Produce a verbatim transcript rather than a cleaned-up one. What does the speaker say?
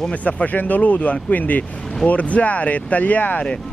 Come sta facendo Luduan, quindi orzare e tagliare.